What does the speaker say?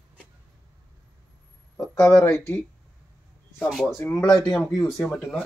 പക്ക variety സംഭവം, സിമ്പിളായിട്ട് നമുക്ക് യൂസ് ചെയ്യാൻ പറ്റുന്ന.